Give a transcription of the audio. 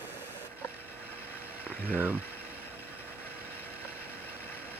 Gram.